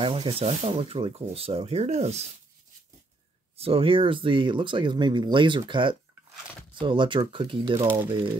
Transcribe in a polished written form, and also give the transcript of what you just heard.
Like I said, I thought it looked really cool. So here it is. So here's the, it looks like it's maybe laser cut. So ElectroCookie did all the